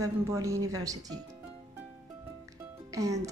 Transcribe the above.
Bouali University. And